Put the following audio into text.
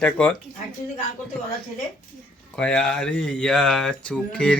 কর। আর তুই গান করতে বলা ছেলে। কয় আরে ইয়া চোখের।